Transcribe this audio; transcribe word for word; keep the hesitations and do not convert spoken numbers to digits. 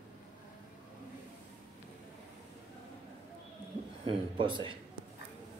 పోసాయి.